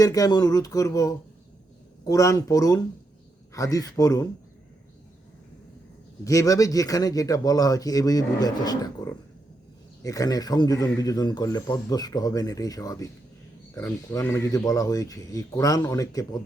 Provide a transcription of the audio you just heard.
আমি অনুরোধ করব, কোরআন পড়ুন, হাদিস পড়ুন, যেভাবে যেখানে যেটা বলা হয়েছে এভাবে বোঝার চেষ্টা করুন। এখানে সংযোজন বিযোজন করলে পথভ্রষ্ট হবেন, এটাই স্বাভাবিক। কারণ কোরআন যদি বলা হয়েছে, এই কোরআন অনেককে পথ।